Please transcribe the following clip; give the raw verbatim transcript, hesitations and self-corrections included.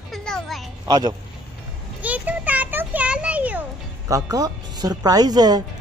लो भाई। आ जाओ। ये तो तातो क्या लाई हो? काका सरप्राइज है।